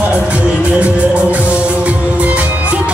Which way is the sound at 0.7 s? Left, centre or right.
Right.